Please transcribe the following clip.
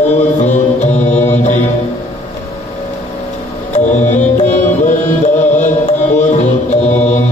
ஒரு தோன்றி கொண்டு வந்தால் ஒரு.